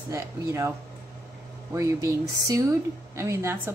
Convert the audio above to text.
That, you know, where you're being sued. I mean, that's a